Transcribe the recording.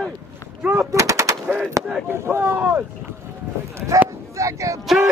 Drop the 10-second pause! 10 seconds!